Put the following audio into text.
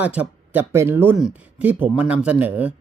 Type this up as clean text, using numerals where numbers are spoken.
จะเป็นรุ่นที่ผมมานำเสนอ